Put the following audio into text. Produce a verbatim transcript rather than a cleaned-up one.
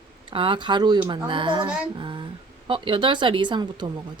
아, 가루우유 맞나? 망고는? 아. 어, 여덟 살 이상부터 먹어야 돼.